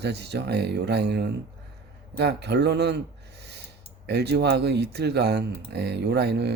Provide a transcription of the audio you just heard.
낮아지죠. 예, 요 라인은 그러니까 결론은 LG화학은 이틀간 요 라인을.